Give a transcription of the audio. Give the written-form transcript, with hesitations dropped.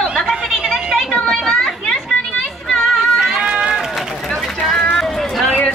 任せていただきたいと思います。よろしくお願いします。